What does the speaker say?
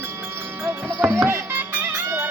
உள்ள போய்.